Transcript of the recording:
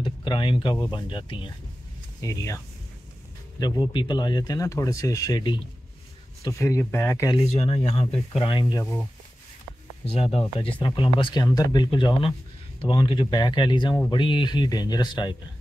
Crime का वो बन जाती हैं एरिया। जब वो पीपल आ जाते हैं ना थोड़े से शेडी, तो फिर ये बैक एली जो है ना, यहाँ पे क्राइम जब वो ज़्यादा होता है। जिस तरह कोलंबस के अंदर बिल्कुल जाओ ना, तो वहाँ उनकी जो बैक एलीज हैं वो बड़ी ही डेंजरस टाइप है।